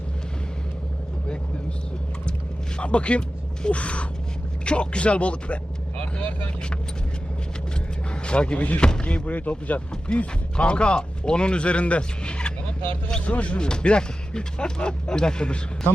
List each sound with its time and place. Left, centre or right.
2.7 s speech: left
8.1 s speech: left
9.3 s speech: left
10.1 s speech: left